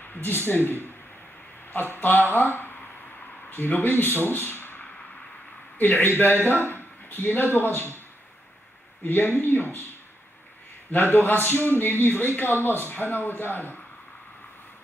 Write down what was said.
Distinguer. الطاعة, qui est l'obéissance, et l'ibada, qui est l'adoration. Il y a une nuance. L'adoration n'est livrée qu'à Allah subhanahu wa ta'ala.